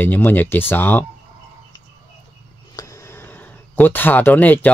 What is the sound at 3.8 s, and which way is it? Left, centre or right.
Speech, left.